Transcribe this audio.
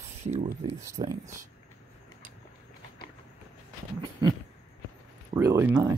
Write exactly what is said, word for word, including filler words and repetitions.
Few of these things. Really nice.